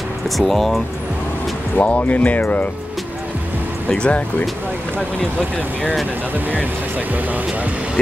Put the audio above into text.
It's long, long and narrow. Exactly. It's like when you look in a mirror and another mirror and it just goes on forever.